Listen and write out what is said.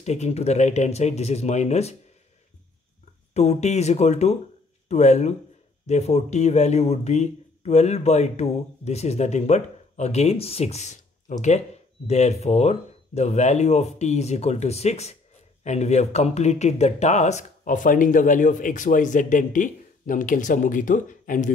Taking to the right hand side, this is minus 2t is equal to 12. Therefore t value would be 12 by 2. This is nothing but again 6. Okay, therefore the value of t is equal to 6, and we have completed the task of finding the value of x, y, z and t. ನಮ್ಮ ಕೆಲಸ ಮುಗೀತು and we